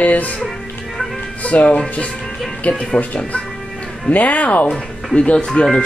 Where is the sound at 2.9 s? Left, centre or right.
Left.